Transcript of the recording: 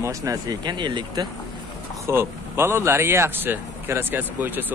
Mashinasi ekan 50 ta. Xo'p, balonlari yaxshi. Kraskasi bo'yicha.